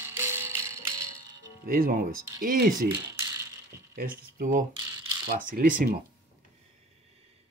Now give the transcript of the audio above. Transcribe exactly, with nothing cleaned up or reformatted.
This one was easy. Este estuvo facilísimo.